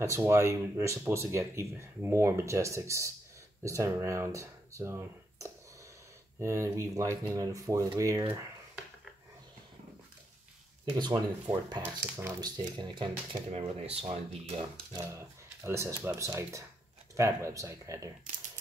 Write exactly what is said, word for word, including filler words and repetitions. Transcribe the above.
That's why we're supposed to get even more Majestics this time around. So, and Weave Lightning on the foil rare. I think it's one in four packs, if I'm not mistaken. I can't, can't remember what I saw in the uh, uh, L S S website, F A D website rather.